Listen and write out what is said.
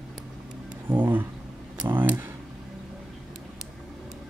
4, 5.